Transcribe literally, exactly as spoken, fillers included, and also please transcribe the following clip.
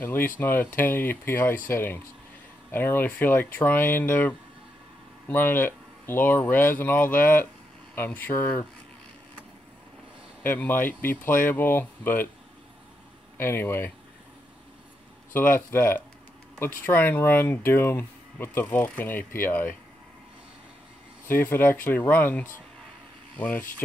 At least not at ten eighty p high settings. I don't really feel like trying to run it at lower res and all that. I'm sure it might be playable, but anyway. So that's that. Let's try and run Doom with the Vulkan A P I. See if it actually runs when it's